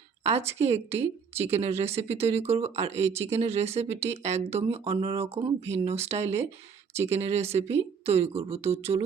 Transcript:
আজকে একটি চিকেনের রেসিপি তৈরি করব, আর এই চিকেনের রেসিপিটি একদমই অন্যরকম ভিন্ন স্টাইলে চিকেনের রেসিপি তৈরি করব। তো চলুন।